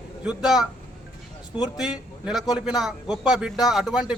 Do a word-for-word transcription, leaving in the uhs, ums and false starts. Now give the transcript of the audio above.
యుద్ధ స్ఫూర్తి నెలకొల్పిన గొప్ప బిడ్డ. అటువంటి.